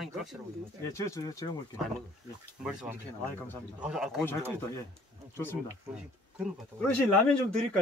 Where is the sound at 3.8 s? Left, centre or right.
Centre.